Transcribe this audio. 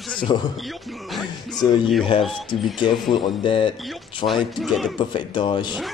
So you have to be careful on that. Try to get the perfect dodge.